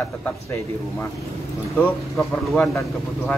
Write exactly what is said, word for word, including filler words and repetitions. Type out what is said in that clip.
Tetap stay di rumah untuk keperluan dan kebutuhan.